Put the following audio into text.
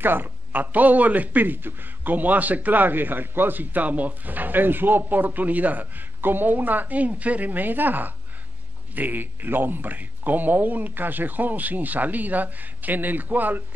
A todo el espíritu, como hace Klages, al cual citamos en su oportunidad, como una enfermedad del hombre, como un callejón sin salida en el cual